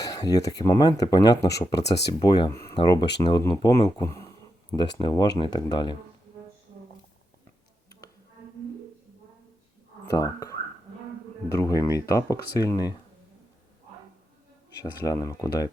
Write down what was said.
Є такі моменти, понятно, що в процесі боя робиш не одну помилку, десь неуважний і так далі. Так, другий мій тапок сильний. Зараз глянемо, куди я.